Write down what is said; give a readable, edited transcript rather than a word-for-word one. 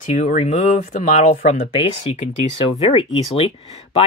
To remove the model from the base, you can do so very easily by